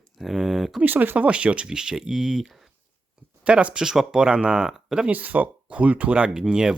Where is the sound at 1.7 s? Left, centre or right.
Centre.